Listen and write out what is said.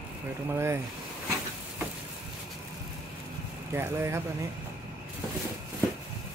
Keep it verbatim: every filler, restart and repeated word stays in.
เปิดออกมาเลย แกะเลยครับตอนนี้